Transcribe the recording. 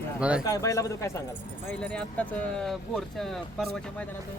बघा. काय बैलाबद्दल काय सांगाल? बैलाने आत्ताच बोरच्या परवाच्या मैदानात.